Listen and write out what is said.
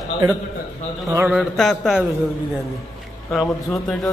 ଏଇଟା, ହଁ, ଏଇଟା ତା ବିରିୟାନୀ। ଆମ ଝିଅ ତ ଏଇଟା।